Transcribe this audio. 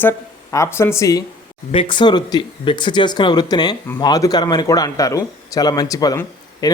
Sir option C భిక్ష వృత్తి. భిక్ష చేసుకునే వృత్తినే మాధుకరం అని కూడా అంటారు. చాలా మంచి పదం.